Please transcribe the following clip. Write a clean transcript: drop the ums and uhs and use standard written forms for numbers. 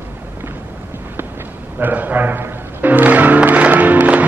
Let us pray.